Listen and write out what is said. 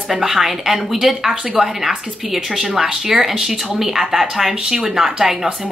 Been behind, and we did actually go ahead and ask his pediatrician last year, and she told me at that time she would not diagnose him.